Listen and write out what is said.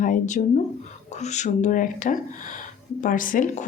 ভাইয়ের জন্য খুব সুন্দর একটা পার্সেল।